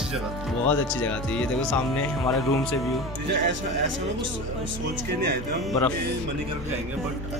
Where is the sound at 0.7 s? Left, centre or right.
Centre.